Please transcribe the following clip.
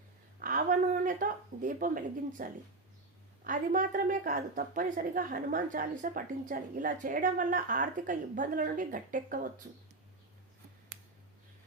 ఆవ నూనెతో దీపం వెలిగించాలి. అది మాత్రమే కాదు, తప్పనిసరిగా హనుమాన్ చాలీసా పఠించాలి. ఇలా చేయడం వల్ల ఆర్థిక ఇబ్బందుల నుండి గట్టెక్కవచ్చు.